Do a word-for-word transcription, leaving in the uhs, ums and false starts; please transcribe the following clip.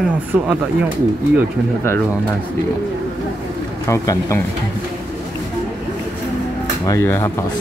说阿达用五一二全车载肉汤蛋使用，超感动。我还以为他跑。